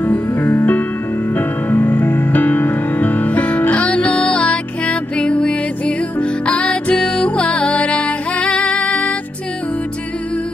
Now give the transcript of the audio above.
I know I can't be with you. I do what I have to do.